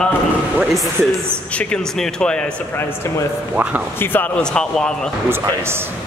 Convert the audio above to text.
What is this? This is Chicken's new toy I surprised him with. Wow. He thought it was hot lava. It was ice.